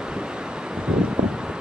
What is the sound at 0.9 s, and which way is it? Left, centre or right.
Wind, right.